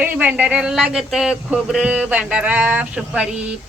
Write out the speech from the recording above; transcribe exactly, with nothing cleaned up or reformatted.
भंडाऱ्याला लागत खोबरं, भंडारा, सुपारी.